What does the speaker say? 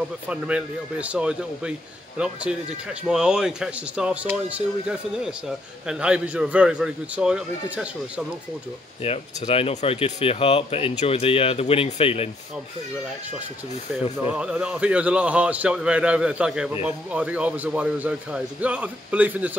But fundamentally, it'll be a side that will be an opportunity to catch my eye and catch the staff's eye and see where we go from there. So, and Heybridge are a very, very good side. It'll be a good test for us. So I'm looking forward to it. Yeah, today not very good for your heart, but enjoy the winning feeling. I'm pretty relaxed, Russell, to be fair. I think there was a lot of hearts jumping around over that dugout, but I think I was the one who was okay. Because I believe in the